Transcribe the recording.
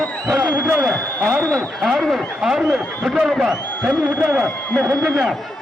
தம்பி விட்டுறாங்க. ஆறுமை ஆறுமை ஆறுமை விட்டுறாங்கப்பா. தம்பி விட்டுறாங்க. இன்னும் கொஞ்சம்.